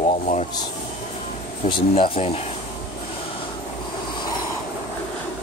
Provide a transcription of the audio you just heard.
Walmarts. There's nothing.